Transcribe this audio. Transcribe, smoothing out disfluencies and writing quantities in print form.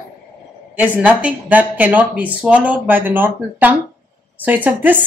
There's nothing that cannot be swallowed by the normal tongue. So it's of this